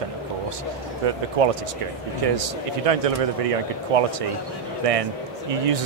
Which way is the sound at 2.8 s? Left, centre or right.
Right.